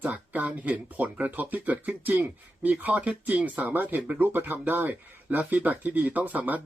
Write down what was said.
จากการเห็นผลกระทบที่เกิดขึ้นจริง มีข้อเท็จจริง สามารถเห็นเป็นรูปธรรมได้ และ feedback ที่ดีต้องสามารถ